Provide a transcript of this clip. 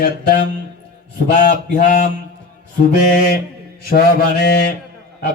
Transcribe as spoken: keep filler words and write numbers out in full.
శుభాభ్యాం శుభే శోభనే.